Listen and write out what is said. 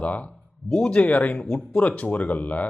பூஜை அறையின் உட்புற சுவர்களில்